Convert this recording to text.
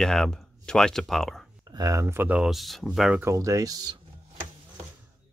You have twice the power. And for those very cold days,